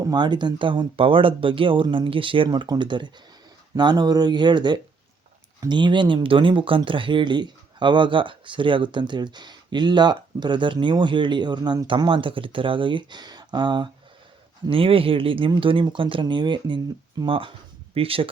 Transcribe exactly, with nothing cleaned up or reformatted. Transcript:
ಮಾಡಿದಂಥ ಒಂದು ಪವಾಡದ ಬಗ್ಗೆ ಅವ್ರು ನನಗೆ ಶೇರ್ ಮಾಡ್ಕೊಂಡಿದ್ದಾರೆ. ನಾನು ಅವ್ರಿಗೆ ಹೇಳಿದೆ, ನೀವೇ ನಿಮ್ಮ ಧ್ವನಿ ಮುಖಾಂತರ ಹೇಳಿ, ಆವಾಗ ಸರಿಯಾಗುತ್ತೆ ಅಂತ ಹೇಳಿ. ಇಲ್ಲ ಬ್ರದರ್, ನೀವು ಹೇಳಿ, ಅವ್ರು ನನ್ನ ತಮ್ಮ ಅಂತ ಕರೀತಾರೆ, ಹಾಗಾಗಿ ನೀವೇ ಹೇಳಿ, ನಿಮ್ಮ ಧ್ವನಿ ಮುಖಾಂತರ ನೀವೇ ನಿಮ್ಮ ವೀಕ್ಷಕ.